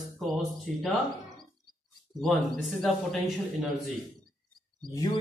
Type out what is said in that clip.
Cos theta 1. This is the potential energy. U.